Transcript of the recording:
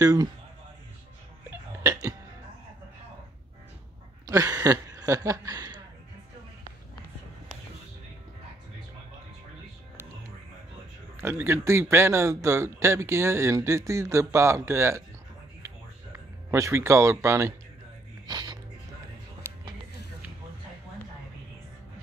As you can see, Panna the tabby cat, and this is the bobcat. What should we call her, Bonnie?